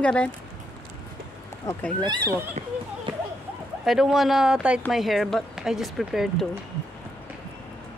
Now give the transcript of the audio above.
Gabi. Okay, let's walk. I don't wanna tight my hair, but I just prepared to.